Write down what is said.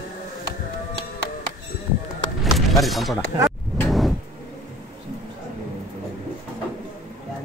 ಬರ್ರಿ ಸಂಪೂರ್ಣ.